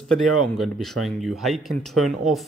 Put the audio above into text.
Video, I'm going to be showing you how you can turn off